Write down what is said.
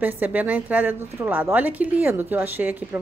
Percebendo a entrada é do outro lado. Olha que lindo que eu achei aqui pra